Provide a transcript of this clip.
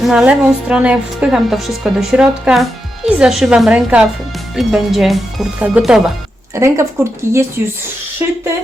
Na lewą stronę wpycham to wszystko do środka i zaszywam rękaw i będzie kurtka gotowa. Rękaw kurtki jest już zszyty.